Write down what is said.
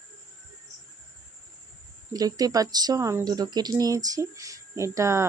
দেখতেই পাচ্ছ আমি দুটো কেটে নিয়েছি। এটা।